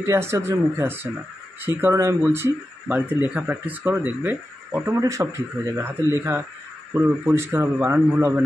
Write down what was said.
আসছে অথচ মুখে আসছে না। সেই কারণে আমি বলছি বাড়িতে লেখা প্র্যাকটিস করো, দেখবে অটোমেটিক সব ঠিক হয়ে যাবে। হাতের লেখা পুরো পরিষ্কার হবে, বানান ভুল হবে না।